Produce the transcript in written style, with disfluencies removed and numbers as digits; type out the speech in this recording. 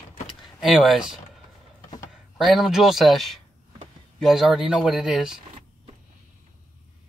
Anyways, random Juul sesh. You guys already know what it is.